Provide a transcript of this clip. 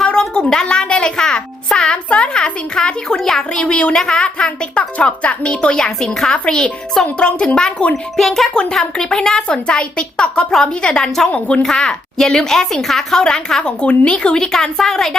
เข้าร่วมกลุ่มด้านล่างได้เลยค่ะ 3. Search หาสินค้าที่คุณอยากรีวิวนะคะ ทาง TikTok Shop จะมีตัวอย่างสินค้าฟรี ส่งตรงถึงบ้านคุณ เพียงแค่คุณทำคลิปให้น่าสนใจ TikTok ก็พร้อมที่จะดันช่องของคุณค่ะ อย่าลืม add สินค้าเข้าร้านค้าของคุณ นี่คือวิธีการสร้างรายได้